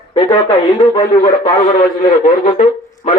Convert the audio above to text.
ప్రతి ఒక్క హిందూ బంధువు కూడా పాల్గొనవలసిందిగా కోరుకుంటూ మన.